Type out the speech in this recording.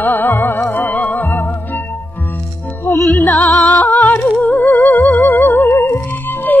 봄날은.